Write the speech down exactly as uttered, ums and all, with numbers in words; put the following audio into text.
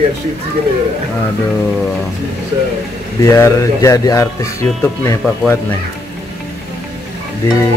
Aduh. Biar jadi artis YouTube nih Pak Kuat nih. Di.